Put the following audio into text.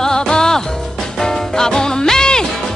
Lover. I want a man.